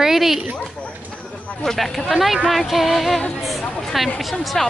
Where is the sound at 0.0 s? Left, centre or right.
Centre.